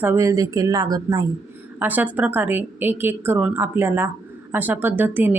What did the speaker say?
वेळ देखील लागत नाही. अशाच प्रकारे एक एक करून आपल्याला अशा पद्धतीने.